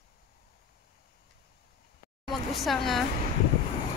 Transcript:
Mag-usa nga.